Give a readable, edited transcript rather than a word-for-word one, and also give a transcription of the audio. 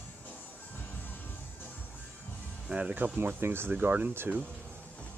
I added a couple more things to the garden too.